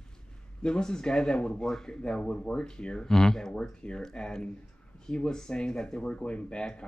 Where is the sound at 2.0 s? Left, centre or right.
Left.